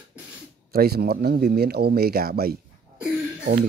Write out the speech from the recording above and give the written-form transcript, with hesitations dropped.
ត្រីសមុទ្រហ្នឹងវាមានអូមេហ្គា3។ អូមេ